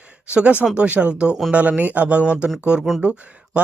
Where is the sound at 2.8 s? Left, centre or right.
Centre.